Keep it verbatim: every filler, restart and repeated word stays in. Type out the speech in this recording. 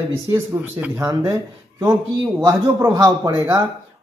विशेष रूप से ध्यान दें, क्योंकि वह जो प्रभाव पड़ेगा।